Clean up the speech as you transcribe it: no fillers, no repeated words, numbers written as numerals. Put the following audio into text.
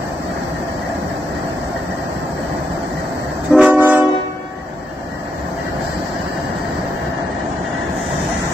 (no speech)